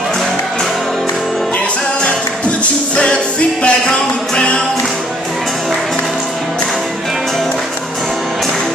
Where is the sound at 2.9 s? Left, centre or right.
Left.